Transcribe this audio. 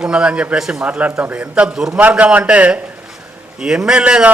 ఉన్నదని చెప్పేసి మాట్లాడుతూ ఉంటారు. ఎంత దుర్మార్గం అంటే ఎమ్మెల్యే.